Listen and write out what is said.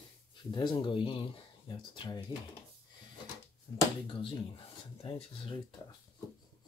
If it doesn't go in, you have to try again until it goes in. Sometimes it's really tough.